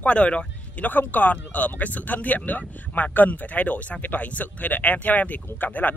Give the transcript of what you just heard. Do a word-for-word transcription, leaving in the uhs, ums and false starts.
Qua đời rồi thì nó không còn ở một cái sự thân thiện nữa mà cần phải thay đổi sang phiên tòa hình sự. Thế để em theo em thì cũng cảm thấy là.